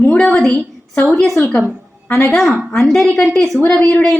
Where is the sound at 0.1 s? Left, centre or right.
Centre.